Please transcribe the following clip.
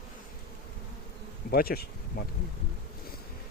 Бачиш матку?